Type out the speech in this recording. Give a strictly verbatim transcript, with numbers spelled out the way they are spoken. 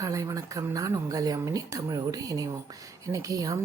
காலை வணக்கம். நான் உங்கள் யாமினி. தமிழோடு இணைவோம். இன்றைக்கி யாமினி.